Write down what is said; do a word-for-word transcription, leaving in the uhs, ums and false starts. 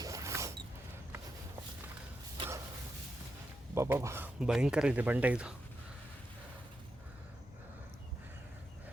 ಬಾಬಾ, ಭಯಂಕರ ಇದೆ ಬಂಡೆ ಇದು.